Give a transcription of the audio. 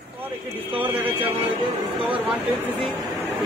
আর একটি ডিসকভার দেখাচ্ছি আপনাদেরকে, ডিসকভার 110 সিসি।